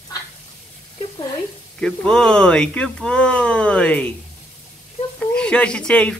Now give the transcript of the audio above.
Good boy. Good boy, good boy. Good boy. Show us your teeth.